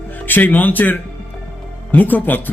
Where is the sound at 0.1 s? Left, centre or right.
Left.